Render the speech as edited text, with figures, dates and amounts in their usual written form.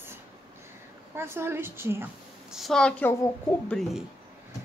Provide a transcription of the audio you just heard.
Com essas listinhas. Só que eu vou cobrir.